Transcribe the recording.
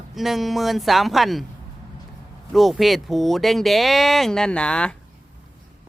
13,000 ลูกเพศผู้แดงๆ นั่นนะ